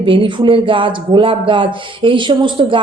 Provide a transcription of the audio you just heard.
বেলি ফুলের গাছ, গোলাপ গাছ, এই সমস্ত।